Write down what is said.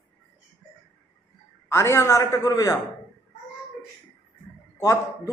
আরিয়ান, আরেকটা করবে যাও। কত?